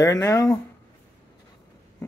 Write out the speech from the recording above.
There now.